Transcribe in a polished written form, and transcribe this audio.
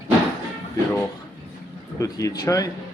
Пирог. Тут є чай.